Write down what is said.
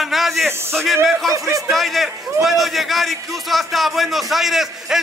Nadie, soy el mejor freestyler. Puedo llegar incluso hasta Buenos Aires.